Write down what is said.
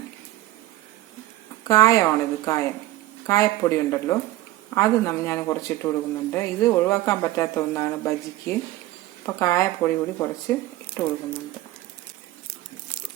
കായമാണിത്, കായപ്പൊടി ഉണ്ടല്ലോ, അത് ഞാൻ കുറച്ചിട്ട് കൊടുക്കുന്നുണ്ട്. ഇത് ഒഴിവാക്കാൻ പറ്റാത്ത ഒന്നാണ് ബജിക്ക്. അപ്പോൾ കായപ്പൊടി കൂടി കുറച്ച് ഇട്ട് കൊടുക്കുന്നുണ്ട്.